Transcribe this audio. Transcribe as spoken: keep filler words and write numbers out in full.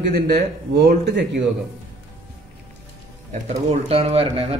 ഇതിന്റെ volt check ചെയ്ത് നോക്കാം, എത്ര വോൾട്ടാണ് വരണേന്ന്.